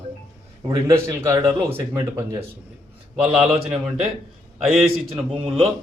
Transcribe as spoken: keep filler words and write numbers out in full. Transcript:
ఇప్పుడు ఇండస్ట్రియల్ కారిడార్లో ఒక సెగ్మెంట్ పనిచేస్తుంది. వాళ్ళ ఆలోచన ఏమంటే, ఐఐసి ఇచ్చిన భూముల్లో.